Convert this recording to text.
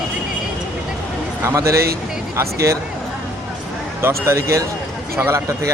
আমাদের এই আজকের 10 তারিখের সকাল 8টা থেকে।